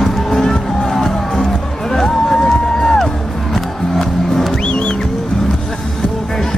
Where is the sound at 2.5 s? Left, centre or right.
Centre.